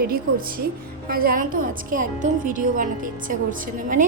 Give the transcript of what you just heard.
Ready করছি। আর জানো তো আজকে একদম ভিডিও বানাতে ইচ্ছা করছে না, মানে।